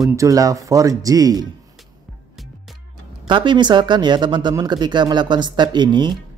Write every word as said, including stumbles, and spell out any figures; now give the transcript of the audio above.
Muncullah empat G. Tapi misalkan ya teman-teman ketika melakukan step ini,